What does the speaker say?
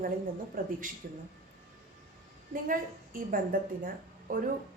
നിങ്ങളിൽ നിന്ന് പ്രതീക്ഷിക്കുന്നു. നിങ്ങൾ ഈ ബന്ധത്തിന് ഒരു